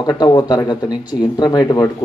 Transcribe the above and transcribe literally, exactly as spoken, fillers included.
ఒకటవ తరగతి నుంచి ఇంటర్మీడియట్ వరకు.